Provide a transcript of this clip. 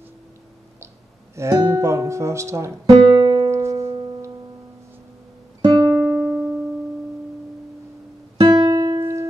Anden bånd, første streng.